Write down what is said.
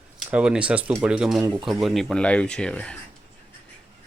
ખબર નહીં સસ્તું પડ્યું કે મોંઘું, ખબર નહીં, પણ લાવ્યું છે હવે.